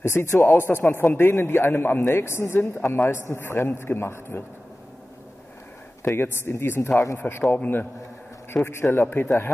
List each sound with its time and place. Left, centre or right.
0.0 s a man's voice: left
6.0 s a man's voice: left
8.6 s a man's voice: left